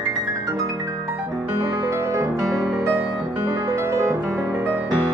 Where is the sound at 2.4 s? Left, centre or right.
Centre.